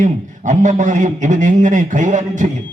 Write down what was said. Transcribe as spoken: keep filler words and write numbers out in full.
അമ്മമാരെയും ഇവൻ എങ്ങനെ കൈകാര്യം ചെയ്യും?